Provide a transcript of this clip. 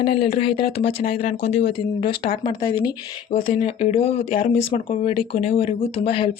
ಮನೇಲಿ ಎಲ್ಲರೂ ಹೇಳ್ತಾರೆ ತುಂಬ ಚೆನ್ನಾಗಿದ್ರೆ ಅನ್ಕೊಂಡು ಇವತ್ತಿನ ವಿಡಿಯೋ ಸ್ಟಾರ್ಟ್ ಮಾಡ್ತಾ ಇದ್ದೀನಿ. ಇವತ್ತಿನ ವಿಡಿಯೋ ಯಾರು ಮಿಸ್ ಮಾಡ್ಕೋಬೇಡಿ, ಕೊನೆವರೆಗೂ ತುಂಬ ಹೆಲ್ಪ್.